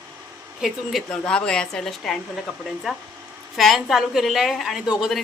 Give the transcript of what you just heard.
खेचून घेतला होता. हा बघा, या साईडला स्टँड ठेवला कपड्यांचा, फॅन चालू केलेला आहे आणि दोघं जण.